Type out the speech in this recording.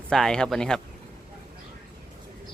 ทรายครับวันนี้ครับ